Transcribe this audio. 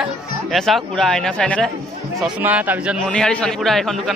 এয়া চাওক, পূৰা আইনা চাইনা, চশমা, তাৰপিছত মণিহাৰী চনি পূৰা এইখন দোকান।